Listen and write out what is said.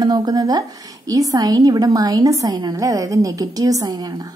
നോക്കുന്നത് ഈ സൈൻ ഇവിടെ മൈനസ് സൈൻ ആണല്ലേ, അതായത് നെഗറ്റീവ് സൈൻ ആണ്.